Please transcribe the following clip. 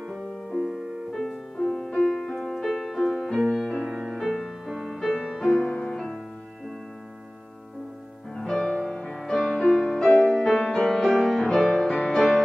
(no speech)